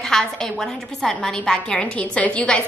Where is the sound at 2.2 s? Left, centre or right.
Left.